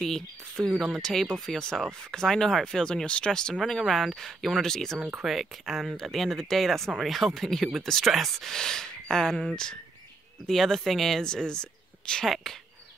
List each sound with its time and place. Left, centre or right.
0.0 s speech: centre
5.2 s speech: centre
8.5 s speech: centre
11.2 s speech: centre